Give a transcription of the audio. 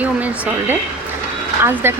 Women's ওয়ার্ল্ডে। আজ দেখা।